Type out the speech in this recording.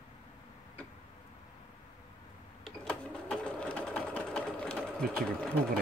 이쪽에 프로그램.